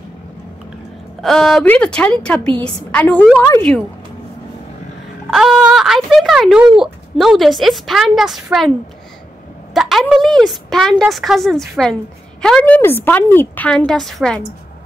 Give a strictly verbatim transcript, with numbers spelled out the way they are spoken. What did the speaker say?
Uh, we're the Teletubbies, and who are you? Uh, I think I know, know this. It's Panda's friend. The Emily is Panda's cousin's friend. Her name is Bunny, Panda's friend.